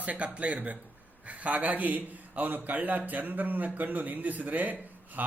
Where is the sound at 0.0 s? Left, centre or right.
Right.